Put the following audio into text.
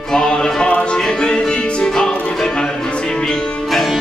Quale pace et benedictio gaudium et carissimi.